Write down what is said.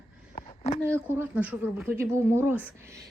Ну, неакуратно, що зроблю. Тоді був мороз.